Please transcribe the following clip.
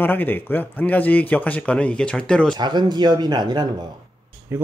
하게 되어 있고요. 한 가지 기억하실 거는 이게 절대로 작은 기업이 아니라는 거예요.